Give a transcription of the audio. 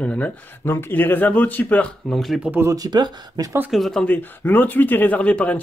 Donc il est réservé aux tipeurs. Donc je les propose aux tipeurs. Mais je pense que vous attendez. Le Note 8 est réservé par un